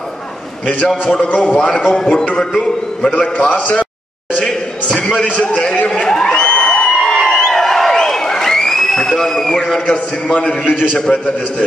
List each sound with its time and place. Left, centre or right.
1.3 s a man's voice: left
1.7 s a man's voice: left
3.2 s a man's voice: left
4.9 s a sound: centre
5.2 s a man's voice: left
6.0 s music: centre
7.0 s a sound: centre
9.8 s a man's voice: left
11.0 s a man's voice: left